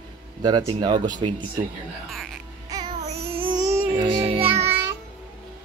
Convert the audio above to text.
Darating na August 22. And